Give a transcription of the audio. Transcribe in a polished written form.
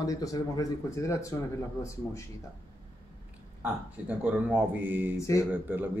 Detto saremo presi in considerazione per la prossima uscita. Ah, siete ancora nuovi Sì. per la guida.